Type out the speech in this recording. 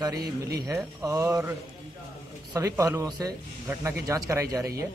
जानकारी मिली है और सभी पहलुओं से घटना की जांच कराई जा रही है।